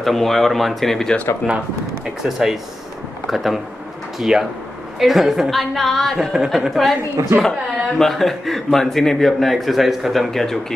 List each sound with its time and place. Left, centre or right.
0.0 s a man's voice: centre
2.2 s a man's voice: centre
6.1 s a woman's voice: centre
6.5 s a man's voice: centre
7.2 s speech: right
8.0 s a man's voice: centre